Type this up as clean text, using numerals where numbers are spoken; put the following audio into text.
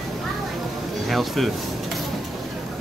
And Hale's food.